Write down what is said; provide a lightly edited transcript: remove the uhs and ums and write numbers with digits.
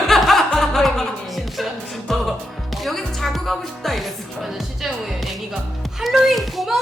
진짜 진짜. 여기서 자고 가고 싶다 이랬어. 맞아, 실제로 애기가 할로윈 고마워.